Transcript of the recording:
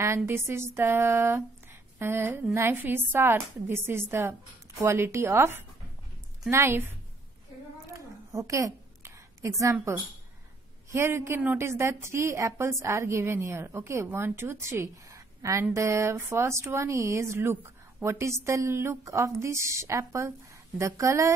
And this is the knife is sharp. This is the quality of knife. Okay, example. Here you can notice that three apples are given here. Okay, 1, 2, 3. And the first one is look. What is the look of this apple? The color.